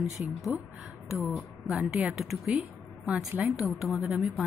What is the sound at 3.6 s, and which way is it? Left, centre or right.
Speech, centre.